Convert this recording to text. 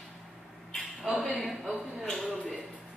Open it a little bit.